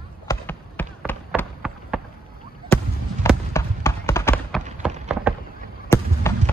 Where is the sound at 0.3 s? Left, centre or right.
Centre.